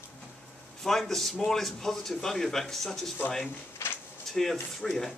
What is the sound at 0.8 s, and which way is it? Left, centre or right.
A man's voice, centre.